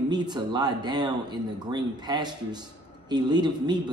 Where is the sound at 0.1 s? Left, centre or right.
Centre.